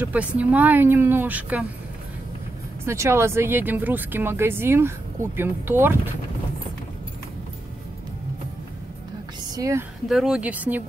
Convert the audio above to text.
Поснимаю немножко. Сначала заедем в русский магазин, купим торт. Так, все дороги в снегу.